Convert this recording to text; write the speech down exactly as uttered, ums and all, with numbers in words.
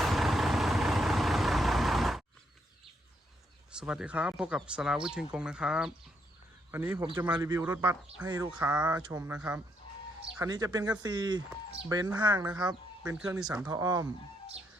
สวัสดีครับพบกับสราวุธเชียงกงนะครับ วันนี้ผมจะมารีวิวรถบัสให้ลูกค้าชมนะครับ คันนี้จะเป็นคัสซีเบนซ์ห้างนะครับ เป็นเครื่องนิสสันท่ออ้อม